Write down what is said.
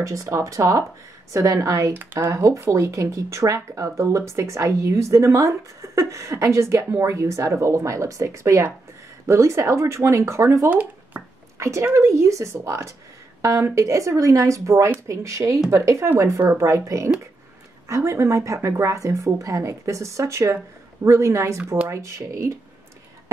Just up top. So then I hopefully can keep track of the lipsticks I used in a month and just get more use out of all of my lipsticks. But yeah, the Lisa Eldridge one in Carnival, I didn't really use this a lot. It is a really nice bright pink shade, but if I went for a bright pink, I went with my Pat McGrath in Full Panic. This is such a really nice bright shade.